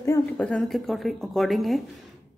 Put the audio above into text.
हैं, आपकी पसंद के अकॉर्डिंग है।